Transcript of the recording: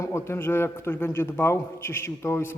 O tym, że jak ktoś będzie dbał, czyścił to i